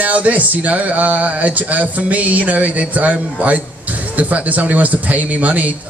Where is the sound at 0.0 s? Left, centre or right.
Right.